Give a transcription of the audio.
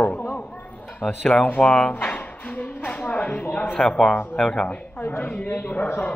西兰花、菜花，还有啥？还有蒸鱼。